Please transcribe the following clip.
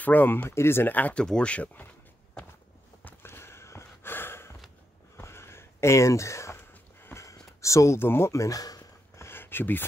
From, it is an act of worship. And so the mu'min should be